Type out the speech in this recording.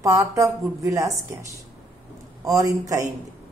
Part of goodwill as cash or in kind.